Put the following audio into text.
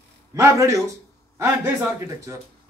MapReduce and this architecture.